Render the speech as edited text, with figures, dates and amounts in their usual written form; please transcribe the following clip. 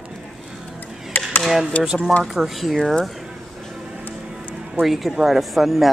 And there's a marker here where you could write a fun